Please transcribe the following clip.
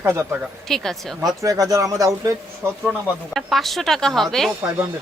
1000 টাকা। ঠিক আছে। মাত্র 1000। আমাদের আউটলেট 17 নাম্বার দোকান। 500 টাকা হবে। মাত্র 500।